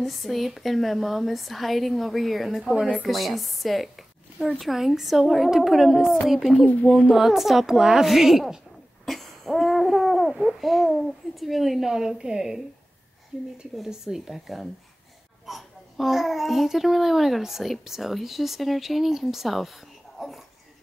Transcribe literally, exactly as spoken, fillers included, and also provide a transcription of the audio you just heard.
Sleep, and my mom is hiding over here in the corner because she's sick. We're trying so hard to put him to sleep and he will not stop laughing. It's really not okay. You need to go to sleep, Beckham. Well, he didn't really want to go to sleep, so he's just entertaining himself.